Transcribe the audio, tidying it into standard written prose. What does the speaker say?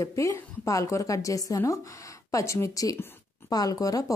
చెప్పి పాలకూర కట్ చేస్తాను. పచ్చిమిర్చి, పాలకూర.